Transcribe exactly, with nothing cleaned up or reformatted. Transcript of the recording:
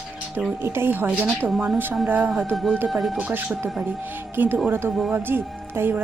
তো এটাই হয় জানো তো, মানুষ আমরা হয়তো বলতে পারি, প্রকাশ করতে পারি, কিন্তু ওরা তো বোবাজি, তাই ওরা।